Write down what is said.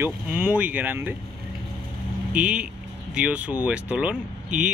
Muy grande y dio su estolón y